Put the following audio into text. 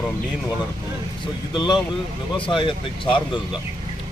மீன் வளர்ப்பு, ஸோ இதெல்லாம் வந்து விவசாயத்தை சார்ந்தது தான்.